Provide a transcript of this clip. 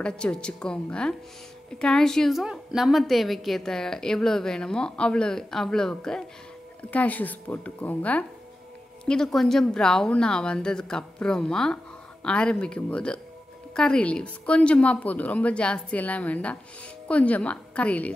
உடச்சி வச்சுக்கோங்க. கேஷ்யூஸும் நம்ம தேவைக்கேற்ற எவ்வளோ வேணுமோ அவ்வளோவுக்கு கேஷ்யூஸ் போட்டுக்கோங்க. இது கொஞ்சம் ப்ரௌனாக வந்ததுக்கப்புறமா ஆரம்பிக்கும்போது கறி லீவ்ஸ் கொஞ்சமாக போதும், ரொம்ப ஜாஸ்தியெல்லாம் வேண்டாம். கொஞ்சமாக கறி லீவ்ஸ்.